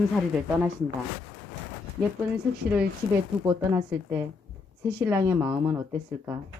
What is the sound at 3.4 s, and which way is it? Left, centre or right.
A woman's voice, centre.